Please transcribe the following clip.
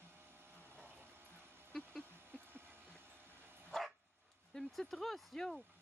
C'est une petite rousse, yo!